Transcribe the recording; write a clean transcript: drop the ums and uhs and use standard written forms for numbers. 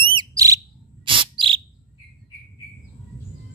(no speech)